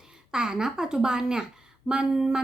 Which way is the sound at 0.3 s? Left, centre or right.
Centre.